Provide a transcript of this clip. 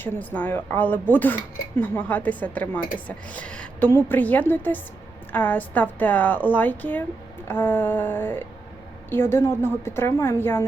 Ще не знаю, але буду намагатися триматися. Тому приєднуйтесь, ставте лайки і один одного підтримуємо. Я не